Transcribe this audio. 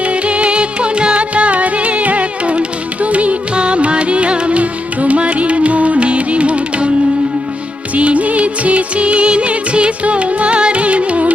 রেখো না তারে এখন, তুমি আমারই আমি তোমারই মনেরই মতন। চিনেছি চিনেছি তোমারই মন।